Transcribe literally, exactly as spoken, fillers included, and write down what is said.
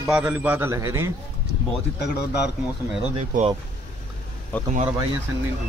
बादल ही बादल है रे, बहुत ही तगड़ा और डार्क मौसम है रो, देखो आप। और तुम्हारा भाई यहाँ से।